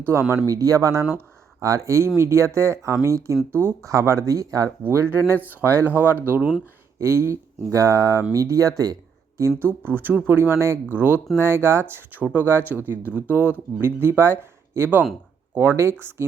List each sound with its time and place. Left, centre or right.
0.0 s speech: right
0.4 s speech: right
3.5 s speech: right
4.8 s speech: right
7.0 s speech: right
9.6 s speech: right
12.2 s speech: centre